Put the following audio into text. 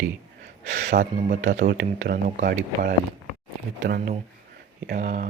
7 number तासावरती मित्रांनो गाडी पळाली. मित्रांनो, या.